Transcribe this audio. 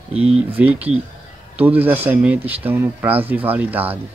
E ver que todas as sementes estão no prazo de validade.